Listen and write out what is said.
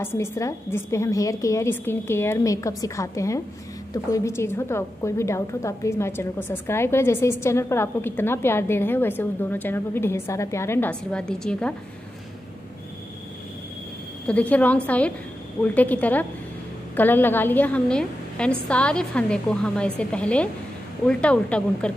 मिश्रा, जिस पे हम hair care, skin care, makeup सिखाते हैं। तो कोई भी चीज़ हो तो, कोई भी डाउट हो तो आप प्लीज़ हमारे चैनल को सब्सक्राइब करें। जैसे इस चैनल पर आप लोग इतना प्यार दे रहे हैं, वैसे उस दोनों चैनल पर भी ढेर सारा प्यार एंड आशीर्वाद दीजिएगा। तो देखिए रॉन्ग साइड उल्टे की तरफ कलर लगा लिया हमने एंड सारे फंदे को हम ऐसे पहले उल्टा उल्टा बुनकर।